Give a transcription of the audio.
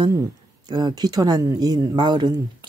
귀촌한 이 마을은.